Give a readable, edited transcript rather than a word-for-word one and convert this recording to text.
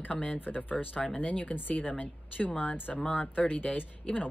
Come in for the first time, and then you can see them in 2 months, a month, 30 days, even a